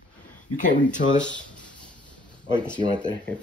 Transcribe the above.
You can't really tell this. Oh, you can see right there.